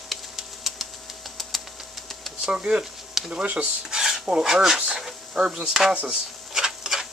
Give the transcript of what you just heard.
It's so good and delicious. Full of herbs and spices.